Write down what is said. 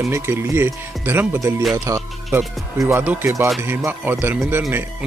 करने के लिए धर्म बदल लिया था। तब विवादों के बाद हेमा और धर्मेंद्र ने।